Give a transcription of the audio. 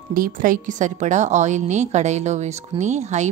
deep ఫ్రైకి సరిపడా ఆయిల్ని కడాయిలో వేసుకుని హై